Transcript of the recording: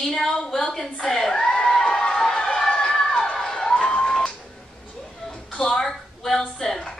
Gino Wilkinson. Clark Wilson.